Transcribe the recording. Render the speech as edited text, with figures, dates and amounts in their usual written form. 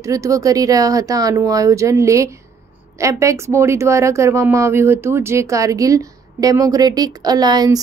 નેતૃત્વ કરી રહ્યા હતા. આનું આયોજન લેહ એપેક્સ બોડી દ્વારા કરવામાં આવ્યું હતું, જે કારગિલ ડેમોક્રેટિક અલાયન્સ.